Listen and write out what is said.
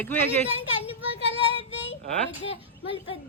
ఎక్కువ. అన్ని. ఆ? మళ్ళీ పెద్ద.